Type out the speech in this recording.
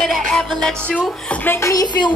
I ever let you make me feel.